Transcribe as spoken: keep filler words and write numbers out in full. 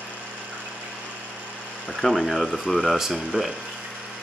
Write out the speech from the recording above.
are coming out of the fluidized sand bed.